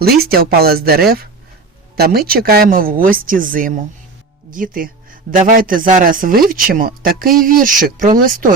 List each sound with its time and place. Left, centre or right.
0.0 s speech: right